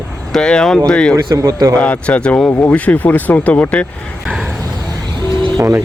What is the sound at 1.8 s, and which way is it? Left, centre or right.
A man's voice, centre.